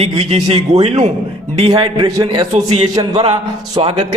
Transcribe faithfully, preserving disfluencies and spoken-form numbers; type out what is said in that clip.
Digvijaysinh ગોહિલનું dehydration association દ્વારા સ્વાગત.